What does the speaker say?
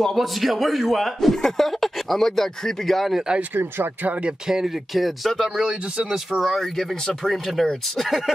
Once again, where you at? I'm like that creepy guy in an ice cream truck trying to give candy to kids. Except I'm really just in this Ferrari giving Supreme to nerds.